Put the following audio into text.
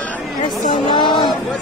Eso no.